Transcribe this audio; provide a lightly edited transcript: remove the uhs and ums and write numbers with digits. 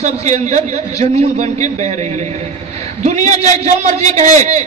सब के अंदर जुनून बन के बह रही है। दुनिया चाहे जो मर्जी कहे।